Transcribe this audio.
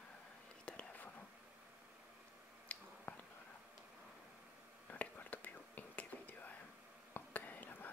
Il telefono. Allora, non ricordo più in che video è. Ok, la